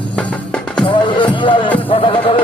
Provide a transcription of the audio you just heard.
সবাই এগিয়ে আসবে পতাকা।